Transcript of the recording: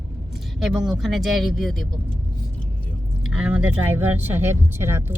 এবং ওখানে যাই রিভিউ দিব। আর আমাদের ড্রাইভার সাহেব হচ্ছে রাতু।